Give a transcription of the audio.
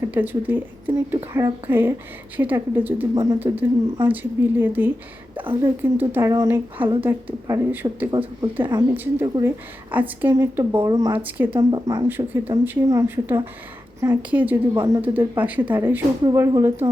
যদি একদিন একটু খারাপ খাইয়ে সে টাকাটা যদি বন্যার্তদের মাঝে বিলিয়ে দিই, তাহলে কিন্তু তারা অনেক ভালো থাকতে পারে। সত্যি কথা বলতে আমি চিন্তা করি আজকে আমি একটা বড় মাছ খেতাম বা মাংস খেতাম, সেই মাংসটা না খেয়ে যদি বন্যার্তদের পাশে দাঁড়াই, শুক্রবার হলে তো।